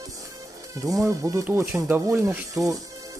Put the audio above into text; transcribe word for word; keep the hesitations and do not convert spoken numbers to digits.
Думаю, будут очень довольны, что